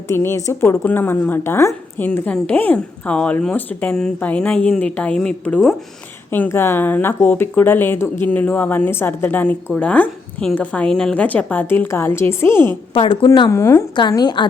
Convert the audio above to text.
తినేసి పడుకున్నాం అనమాట. ఎందుకంటే ఆల్మోస్ట్ 10 పైన అయ్యింది టైం ఇప్పుడు. ఇంకా నాకు ఓపిక కూడా లేదు గిన్నెలు అవన్నీ సర్దడానికి కూడా. ఇంకా ఫైనల్గా చపాతీలు కాల్చేసి పడుకున్నాము. కానీ ఆ